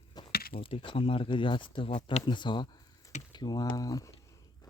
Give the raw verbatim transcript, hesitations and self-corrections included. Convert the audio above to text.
बहुतेक हा मार्ग जास्त वापरात नसावा किंवा.